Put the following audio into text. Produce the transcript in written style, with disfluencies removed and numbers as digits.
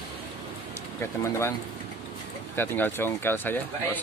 Oke teman-teman, kita tinggal congkel saja.